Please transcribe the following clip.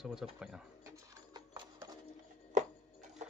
ごちゃっぽいな。